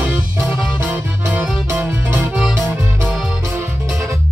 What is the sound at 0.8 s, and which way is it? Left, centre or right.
Music, right.